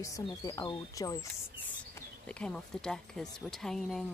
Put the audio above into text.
Some of the old joists that came off the deck as retaining.